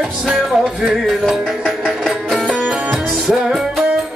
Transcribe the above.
Hepsi nafile. Sevmem.